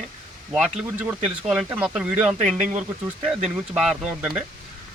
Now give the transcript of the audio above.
వాటి గురించి కూడా తెలుసుకోవాలంటే మొత్తం వీడియో అంతా ఎండింగ్ వరకు చూస్తే దీని గురించి బాగా అర్థమవుతుందండి.